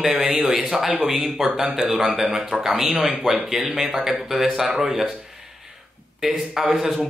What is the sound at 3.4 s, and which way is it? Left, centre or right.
Speech, centre.